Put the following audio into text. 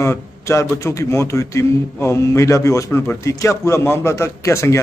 4 बच्चों की मौत हुई थी, महिला भी हॉस्पिटल में भर्ती, क्या पूरा मामला था, क्या संज्ञान?